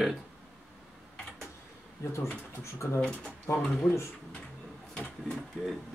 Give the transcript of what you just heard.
5. Я тоже, потому что когда пароль вводишь. 3, 5.